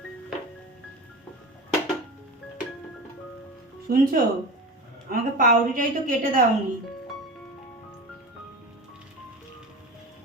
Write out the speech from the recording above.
শুনছো, আমাকে পাউরুটিটাই তো কেটে দাওনি।